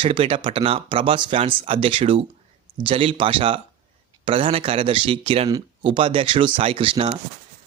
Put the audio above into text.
లక్షెట్టిపేట పట్టణ ప్రభాస్ ఫ్యాన్స్ అధ్యక్షుడు జలీల్ పాషా, ప్రధాన కార్యదర్శి కిరణ్, ఉపాధ్యక్షుడు సాయి కృష్ణ.